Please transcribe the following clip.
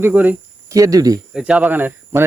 Duty করি। কি এর ডিউটি? এই চা বাগানের। মানে।